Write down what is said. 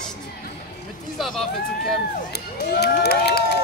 Mit dieser Waffe zu kämpfen.